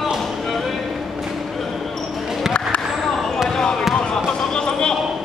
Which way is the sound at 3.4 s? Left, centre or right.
Centre.